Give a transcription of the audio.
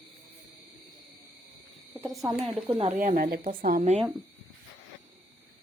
എത്ര സമയം എടുക്കുമെന്ന് അറിയാൻ മേല. ഇപ്പോൾ സമയം.